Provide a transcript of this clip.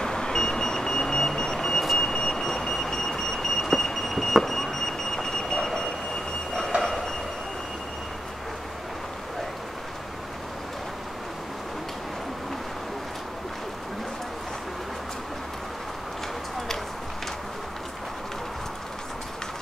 (no speech)